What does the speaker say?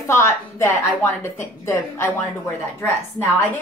Thought that I wanted to wear that dress. Now, I didn't.